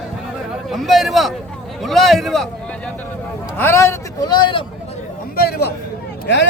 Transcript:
50 രൂപ, 900 രൂപ, 6900, 50 രൂപ, 7.